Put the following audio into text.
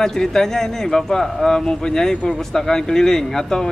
Ceritanya ini Bapak mempunyai perpustakaan keliling atau